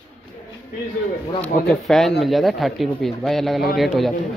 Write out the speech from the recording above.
Okay, fan मिल जाता है 30 rupees भाई, अलग अलग रेट हो जाते हैं।